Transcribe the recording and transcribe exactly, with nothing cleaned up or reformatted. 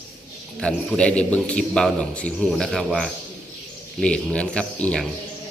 ท่านผู้ใดได้เบิ่งคลิปบ่าวหนองสีหูนะครับว่า เลขเหมือนกับอีหยัง